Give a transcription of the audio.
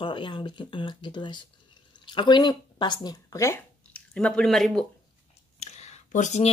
Kalau yang bikin enak gitu guys. Aku ini pas nih, oke? 55.000. Porsinya.